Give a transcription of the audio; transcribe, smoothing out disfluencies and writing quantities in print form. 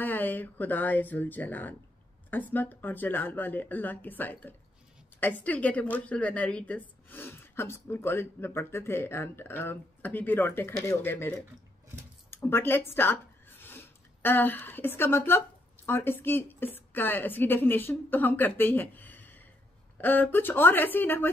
आए खुदा ज़ुल जलाल, अज़मत और जलाल वाले अल्लाह के साए तले। I still get emotional when I read this. हम स्कूल कॉलेज में पढ़ते थे एंड अभी भी रोंगटे खड़े हो गए मेरे। But let's start. इसका मतलब और इसकी डेफिनेशन तो हम करते ही हैं। कुछ और ऐसे ही नगमे।